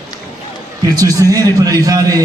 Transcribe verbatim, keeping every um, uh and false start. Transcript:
Per sostenere e per aiutare.